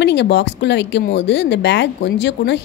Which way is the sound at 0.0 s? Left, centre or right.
Left.